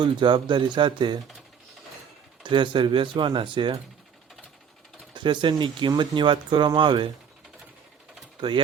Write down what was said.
ફૂલ જવાબદારી સાથે થ્રેસર વેચવાના છે. થ્રેસરની કિંમતની વાત કરવામાં આવે તો.